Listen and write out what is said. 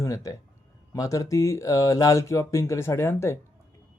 घेऊन येते, मात्र ती लाल किंवा पिंक कलर साडी आणते.